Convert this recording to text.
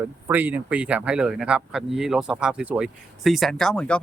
ฟรี 1 ปีแถมให้เลยนะครับ คันนี้รถสภาพสวยๆ499,000